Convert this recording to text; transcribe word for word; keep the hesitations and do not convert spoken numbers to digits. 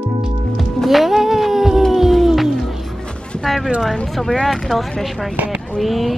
Yay! Hi everyone, so we're at Phil's Fish Market. We